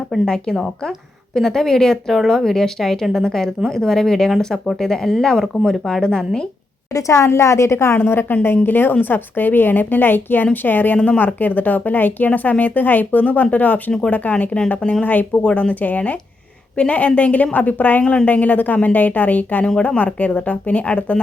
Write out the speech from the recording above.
അപ്പോൾ ഉണ്ടാക്കി നോക്കുക. അപ്പോൾ ഇന്നത്തെ വീഡിയോ എത്രയുള്ളൂ. വീഡിയോ ഇഷ്ടമായിട്ടുണ്ടെന്ന് കരുതുന്നു. ഇതുവരെ വീഡിയോ കണ്ട് സപ്പോർട്ട് ചെയ്ത എല്ലാവർക്കും ഒരുപാട് നന്ദി. ഒരു ചാനൽ ആദ്യമായിട്ട് കാണുന്നവരൊക്കെ ഉണ്ടെങ്കിൽ ഒന്ന് സബ്സ്ക്രൈബ് ചെയ്യണേ. പിന്നെ ലൈക്ക് ചെയ്യാനും ഷെയർ ചെയ്യാനൊന്നും മറക്കരുത് കേട്ടോ. അപ്പോൾ ലൈക്ക് ചെയ്യണ സമയത്ത് ഹൈപ്പ് എന്ന് പറഞ്ഞിട്ടൊരു ഓപ്ഷൻ കൂടെ കാണിക്കുന്നുണ്ട്. അപ്പോൾ നിങ്ങൾ ഹൈപ്പ് കൂടെ ഒന്ന് ചെയ്യണേ. പിന്നെ എന്തെങ്കിലും അഭിപ്രായങ്ങളുണ്ടെങ്കിൽ അത് കമൻറ്റായിട്ട് അറിയിക്കാനും കൂടെ മറക്കരുത് കേട്ടോ. പിന്നെ അടുത്ത